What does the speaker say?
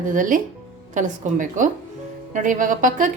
ಹದದಲ್ಲಿ ಕಲಿಸ್ಕೊಬೇಕು. ನೋಡಿ, ಇವಾಗ ಪಕ್ಕಕ್ಕೆ.